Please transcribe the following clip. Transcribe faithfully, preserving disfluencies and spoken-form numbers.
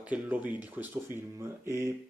Che lo vedi questo film e